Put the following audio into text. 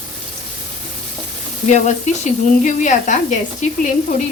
व्यवस्थित शिजवून घेऊया. आता गॅसची फ्लेम थोडी.